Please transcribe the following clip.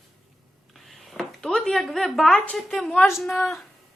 Тут, як ви бачите, можна.